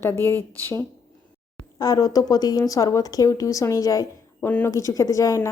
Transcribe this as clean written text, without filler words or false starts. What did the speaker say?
দিয়ে দিচ্ছি। আর ও তো প্রতিদিন শরবত খেয়েও টিউশনি যায়, অন্য কিছু খেতে যায় না।